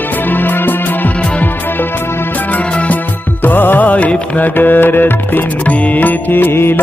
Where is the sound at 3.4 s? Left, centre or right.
Left.